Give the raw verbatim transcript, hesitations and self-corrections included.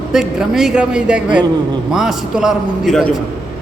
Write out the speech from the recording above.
প্রত্যেক গ্রামেই গ্রামেই দেখবেন মা শীতলার মন্দির আছে। বিরাজমান।